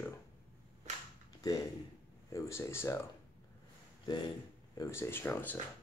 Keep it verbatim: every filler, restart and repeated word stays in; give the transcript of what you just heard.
Then it would say Cell. Then it would say Stronza.